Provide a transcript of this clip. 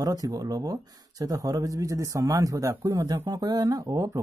ଥିବ, ଲବ ସହିତ ହର ବି ଯଦି ସମାନ ଥିବ, ତାକୁ ବି ମଧ୍ୟ କ'ଣ କହିବା ନା।